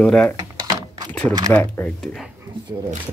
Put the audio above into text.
Fill that to the back right there. Fill that to